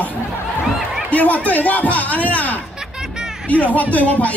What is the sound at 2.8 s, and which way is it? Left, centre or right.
Music, centre.